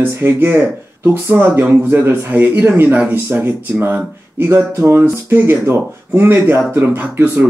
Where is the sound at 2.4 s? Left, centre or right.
Centre.